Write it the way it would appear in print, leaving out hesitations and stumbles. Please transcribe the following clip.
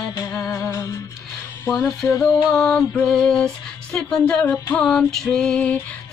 Wanna feel the warm breeze, sleep under a palm tree.